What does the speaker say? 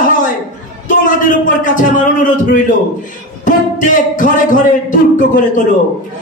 হয়, তোমাদের উপর কাছে আমার অনুরোধ রইল, প্রত্যেক ঘরে ঘরে দুর্গ করে তোলো।